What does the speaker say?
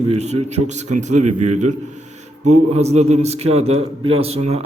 Büyüsü çok sıkıntılı bir büyüdür. Bu hazırladığımız kağıda biraz sonra